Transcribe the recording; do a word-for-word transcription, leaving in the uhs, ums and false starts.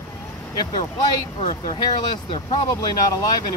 If they're white or if they're hairless, they're probably not alive anymore.